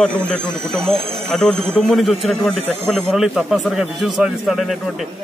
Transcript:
ఉండేటువంటి కుటుంబం, అటువంటి కుటుంబం నుంచి వచ్చినటువంటి చెక్కపల్లి మురళి తప్పనిసరిగా విజయం సాధిస్తాడనేటువంటి